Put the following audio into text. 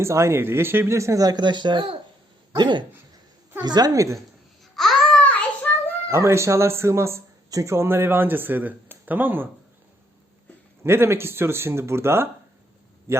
Aynı evde yaşayabilirsiniz arkadaşlar. Değil mi? Tamam. Güzel miydi? Aa, eşyalar. Ama eşyalar sığmaz. Çünkü onlar eve anca sığdı. Tamam mı? Ne demek istiyoruz şimdi burada?